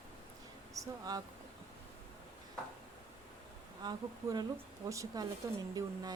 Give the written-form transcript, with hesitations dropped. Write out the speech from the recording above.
So ఆకుకూరలు పోషకాలతో నిండి ఉన్నాయి.